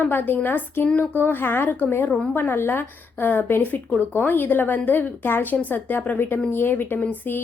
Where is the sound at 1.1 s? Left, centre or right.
Left.